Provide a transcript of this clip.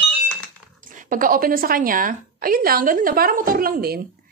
Pagka-open mo sa kanya, ayun lang, ganun na, parang motor lang din.